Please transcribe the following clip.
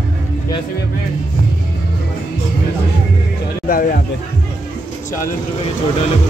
कैसे भी प्लेट? यहाँ पे 40 रुपये के छोटे वाले को।